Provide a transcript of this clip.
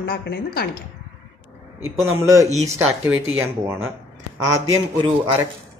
ഉണ്ടാക്കണേന്ന് കാണിക്കാം. ഇപ്പോൾ നമ്മൾ ഈസ്റ്റ് ആക്ടിവേറ്റ് ചെയ്യാൻ പോവാണ്. ആദ്യം ഒരു അര